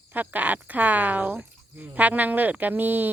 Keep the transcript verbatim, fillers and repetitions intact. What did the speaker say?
ผักกาดขาว ผักนางเลิศก็มี